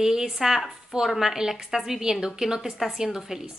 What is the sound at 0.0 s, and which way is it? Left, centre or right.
A woman's voice, centre.